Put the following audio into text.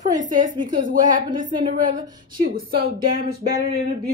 Princess, because what happened to Cinderella? She was so damaged, battered, and abused.